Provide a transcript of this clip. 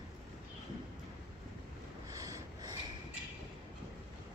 (no speech)